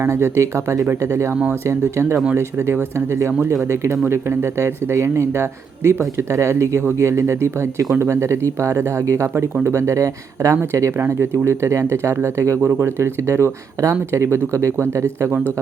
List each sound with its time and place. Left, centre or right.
0.0 s speech: right
10.6 s speech: right